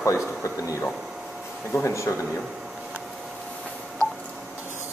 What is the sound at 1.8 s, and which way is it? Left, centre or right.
Speech, left.